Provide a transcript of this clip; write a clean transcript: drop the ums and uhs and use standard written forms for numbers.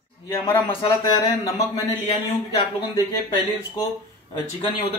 ये हमारा मसाला तैयार है। नमक मैंने लिया नहीं हूँ क्योंकि आप लोगों ने देखे पहले उसको चिकन ये उधर।